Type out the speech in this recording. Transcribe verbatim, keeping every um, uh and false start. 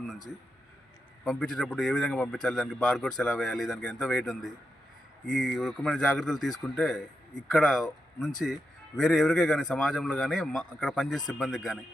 నుంచి పంపించేటప్పుడు ఏ విధంగా పంపించాలి, దానికి బార్కోడ్స్ ఎలా వేయాలి, దానికి ఎంత వెయిట్ ఉంది, ఈ రకమైన జాగ్రత్తలు తీసుకుంటే ఇక్కడ నుంచి వేరే ఎవరికే కానీ, సమాజంలో కానీ, అక్కడ పనిచేసే సిబ్బందికి కానీ.